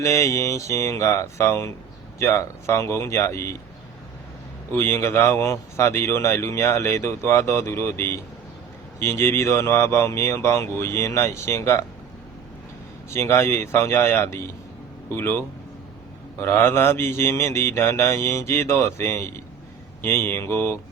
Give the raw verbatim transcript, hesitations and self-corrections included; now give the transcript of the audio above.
လဲရင်ရှင်ကဆောင်ကြဆောင်ကုန်ကြ၏။ဥယျာဉ်ကစားဝန်းစသည်တို့၌ လူများအလယ်သို့သွားသောသူတို့သည် ယဉ်ကျေးပြီးသောနွားအပေါင်းမြင်းအပေါင်းကို ယင်၌ရှင်ကရှင်ကား၍ဆောင်ကြရသည်ဟုလိုရာဇာပြည်ရှင်မင်းသည် ဒန္တံယဉ်ကျေးသောဆင်မြင်းရင်ကို။